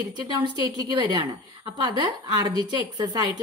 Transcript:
തിരിച്ച് ഡൗൺ സ്റ്റേറ്റിലേക്ക് വരികയാണ്. അപ്പൊ അത് ആർജിച്ച എക്സസ് ആയിട്ടുള്ള.